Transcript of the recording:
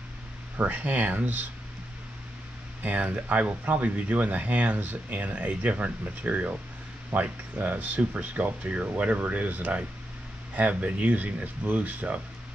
Her hands, and I will probably be doing the hands in a different material, like Super Sculpey or whatever it is that I have been using, this blue stuff.